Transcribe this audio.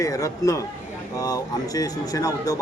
रत्न आमचे शिवसेना उद्धव.